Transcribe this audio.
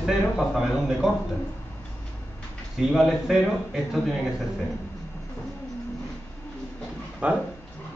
0 para saber dónde corta. Si y vale 0, esto tiene que ser 0. ¿Vale?